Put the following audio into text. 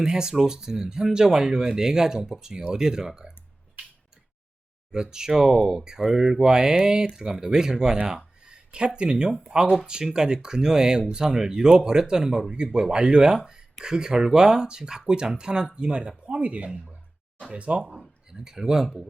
Has lost는 현재 완료의 네 가지 용법 중에 어디에 들어갈까요? 그렇죠. 결과에 들어갑니다. 왜 결과냐? Kept 는요, 과거 지금까지 그녀의 우산을 잃어버렸다는 말로 이게 뭐야? 완료야? 그 결과 지금 갖고 있지 않다는 이 말이 다 포함이 되어 있는 거야. 그래서 얘는 결과용법으로.